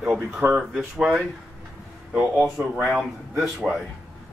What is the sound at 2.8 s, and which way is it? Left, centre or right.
Speech, centre.